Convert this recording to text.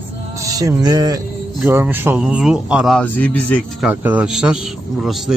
Şimdi görmüş olduğunuz bu araziyi biz ektik arkadaşlar. Burası da